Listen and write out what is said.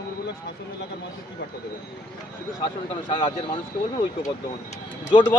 শাসন এলাকার মানুষের কি বার্তা দেবেন? শুধু শাসন কেন, সারা রাজ্যের মানুষকে বলবেন ঐক্যবদ্ধ হন, জোট।